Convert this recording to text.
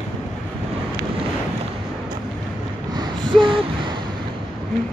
Shit.